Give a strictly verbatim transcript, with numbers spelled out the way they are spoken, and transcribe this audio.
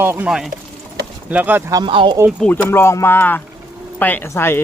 องหน่อย แล้วก็ทำเอาองค์ปู่จำลองมาแปะใส่